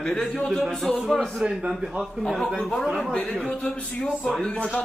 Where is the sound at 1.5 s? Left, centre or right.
Centre.